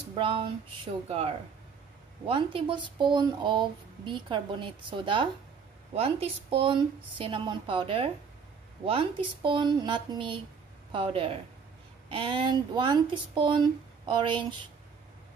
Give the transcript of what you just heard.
Brown sugar, 1 tablespoon of bicarbonate soda, 1 teaspoon cinnamon powder, 1 teaspoon nutmeg powder, and 1 teaspoon orange.